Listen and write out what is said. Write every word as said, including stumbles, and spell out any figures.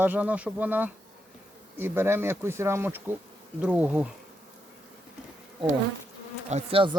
Бажано, щоб вона. І беремо якусь рамочку другу. О, а ця.